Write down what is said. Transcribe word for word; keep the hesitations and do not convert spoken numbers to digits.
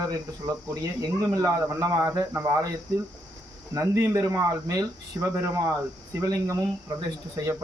என்று சொல்லக்கூடிய எங்குமில்லாத வண்ணமாக நம் ஆலயத்தில் நந்தியம்பெருமாள் மேல் சிவபெருமாள் சிவலிங்கமும் பிரதிஷ்டை செய்யப்பட்ட.